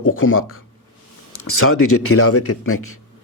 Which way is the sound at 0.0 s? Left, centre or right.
Left.